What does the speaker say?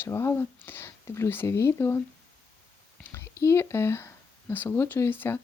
Вишивала, дивлюся відео і насолоджуюся.